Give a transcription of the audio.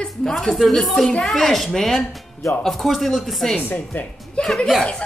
That's because they're the same fish, man. Yo. Of course they look the same. The same thing. Yeah, because he's a